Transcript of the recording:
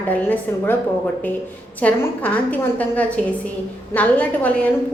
డల్నెస్ని కూడా పోగొట్టి చర్మం కాంతివంతంగా చేసి నల్లటి వలయాన్ని.